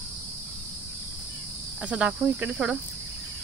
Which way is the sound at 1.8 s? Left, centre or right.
Centre.